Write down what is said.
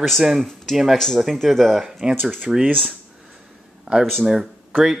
Iverson DMXs, I think they're the Answer 3s. Iverson, they're great.